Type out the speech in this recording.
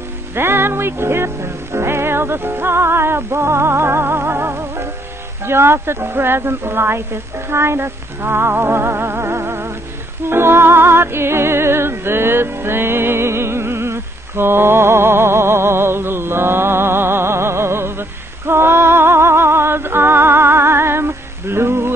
Then we kiss and sail the sky above. Just at present life is kinda sour. What is this thing called love? 'Cause I'm blue.